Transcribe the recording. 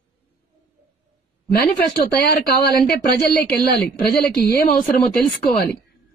Manifesto తయారు కావాలంటే ప్రజల్లోకి వెళ్ళాలి, ప్రజలకి ఏం అవసరమో తెలుసుకోవాలి.